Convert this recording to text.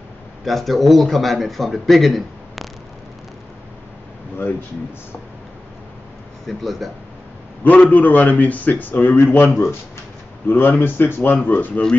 That's the old commandment from the beginning. My jeez. Simple as that. Go to Deuteronomy 6 and we read one verse. Deuteronomy 6, one verse. We're going to read.